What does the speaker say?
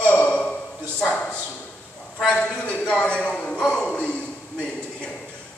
of discipleship. Christ knew that God had only loaned these men to him.